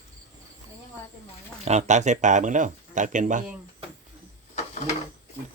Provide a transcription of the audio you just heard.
แล้วยังว่าเป็นหมอยัง เอาตักใส่ปลาเบิ่งแล้วตักเป็นบ่ เอง